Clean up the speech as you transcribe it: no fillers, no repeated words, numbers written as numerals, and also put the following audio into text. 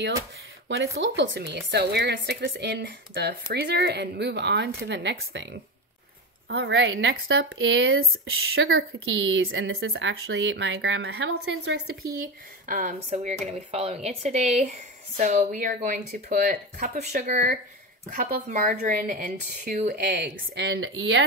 Deal when it's local to me. So we're gonna stick this in the freezer and move on to the next thing. All right, next up is sugar cookies, and this is actually my Grandma Hamilton's recipe. So we are gonna be following it today. So we are going to put a cup of sugar, cup of margarine, and 2 eggs. And yes,